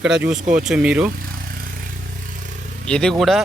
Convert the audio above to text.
ఇక్కడ చూసుకోవచ్చు మీరు, ఇది కూడా.